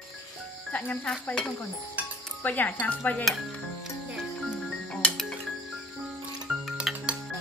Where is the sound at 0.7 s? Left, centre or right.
Left.